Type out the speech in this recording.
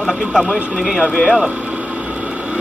Daquele tamanho, acho que ninguém ia ver ela.